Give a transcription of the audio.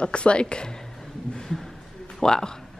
Looks like. Wow.